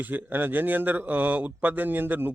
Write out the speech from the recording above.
છે અને જેની અંદર ઉત્પાદનની અંદર.